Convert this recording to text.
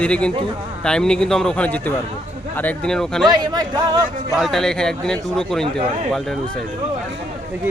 ধীরে কিন্তু টাইম নিয়ে কিন্তু আমরা ওখানে যেতে পারবো। আর একদিনের ওখানে বালটালে এখানে একদিনের ট্যুরও করে নিতে পারবো বালটাল ওই সাইডে।